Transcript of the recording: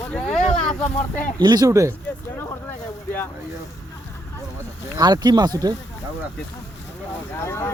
ইলিশ উঠে। আর কি মাছ উঠে?